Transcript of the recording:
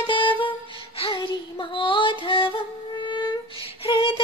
ഹരിമാധവം.